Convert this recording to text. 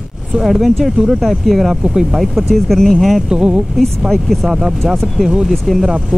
सो adventure tourer type की अगर आपको कोई बाइक परचेज़ करनी है तो इस बाइक के साथ आप जा सकते हो, जिसके अंदर आपको